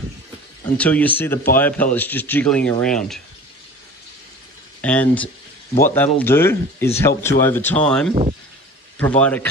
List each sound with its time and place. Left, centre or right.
0.7 s speech: centre
4.8 s speech: centre
8.1 s speech: centre
9.0 s speech: centre